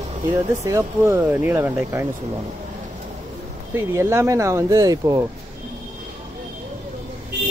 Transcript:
இது வந்து சிகப்பு நீல வெண்டைக்காய்னு சொல்லுவாங்க. ஸோ இது எல்லாமே நான் வந்து இப்போது.